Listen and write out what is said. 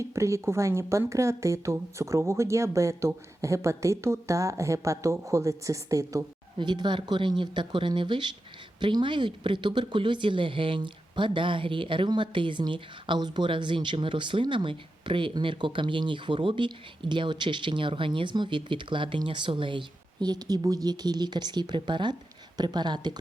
При лікуванні панкреатиту, цукрового діабету, гепатиту та гепатохолециститу. Відвар коренів та кореневищ приймають при туберкульозі легень, подагрі, ревматизмі, а у зборах з іншими рослинами при ниркокам'яній хворобі і для очищення організму від відкладення солей. Як і будь-який лікарський препарат, препарати